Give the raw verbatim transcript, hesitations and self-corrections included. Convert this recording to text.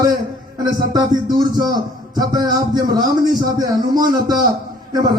અને સત્તાથી દૂર છો, છતાંય આપ જેમ રામની સાથે હનુમાન હતા એમ.